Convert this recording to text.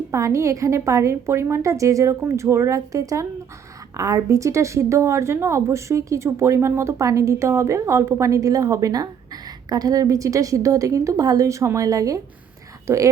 পানি। এখানে পানির পরিমাণটা যে যেরকম ঝোল রাখতে চান। আর বিচিটা সিদ্ধ হওয়ার জন্য অবশ্যই কিছু পরিমাণ মতো পানি দিতে হবে, অল্প পানি দিলে হবে না। কাঁঠালের বিচিটা সিদ্ধ হতে কিন্তু ভালোই সময় লাগে। তো।